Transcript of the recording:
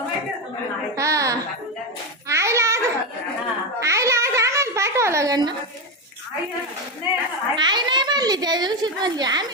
हा, आईला आज आणायला पाठवावं लागेल ना. आई नाही म्हणली त्या दिवशीच, म्हणली आम्ही.